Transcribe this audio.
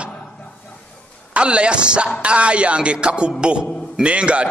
Allah yassa aya ngekka ku bo, naye nga.